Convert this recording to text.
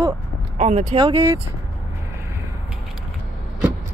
On the tailgate.